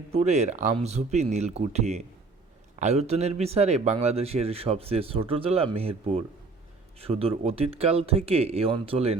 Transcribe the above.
মেহেরপুরের আমঝুপি নীলকুঠি। আয়তনের বিচারে বাংলাদেশের সবচেয়ে ছোট জেলা মেহেরপুর। সুদূর অতীতকাল থেকে এ অঞ্চলে।